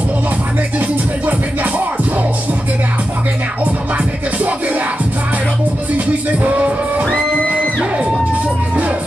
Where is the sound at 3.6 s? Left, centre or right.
Right.